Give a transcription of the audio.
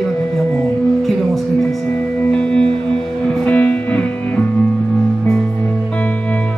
Che abbiamo scritto insieme.